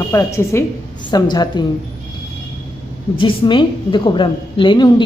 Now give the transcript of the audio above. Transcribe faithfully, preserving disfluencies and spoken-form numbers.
पर अच्छे से समझाते हैं, जिसमें देखो ब्रह्म लेनी हुंडी।